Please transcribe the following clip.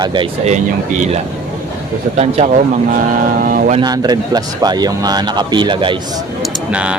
Guys, ayan yung pila. So sa tansya ko, mga 100 plus pa yung nakapila guys na.